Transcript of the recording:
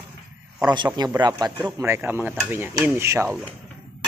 Krosoknya berapa truk mereka mengetahuinya, insya Allah.